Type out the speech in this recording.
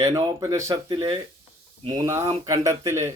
കേനോപനിഷത്തിലെ മൂന്നാം ഖണ്ഡത്തിലെ